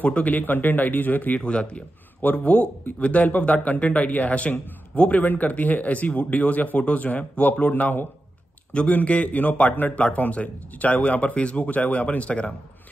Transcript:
Photo के लिए content ID जो है क्रिएट हो जाती है और वो with the help of that content ID hashing वो प्रिवेंट करती है ऐसी वीडियोस या फोटोज जो हैं वो अपलोड ना हो जो भी उनके पार्टनर प्लेटफॉर्म्स है, चाहे वो यहाँ पर फेसबुक हो चाहे वो यहाँ पर इंस्टाग्राम।